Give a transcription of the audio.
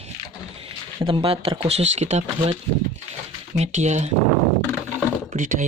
Ini tempat terkhusus kita buat media budidaya.